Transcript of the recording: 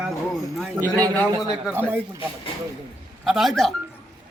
थांबा एक मिनिट, थांबा. आता ऐका.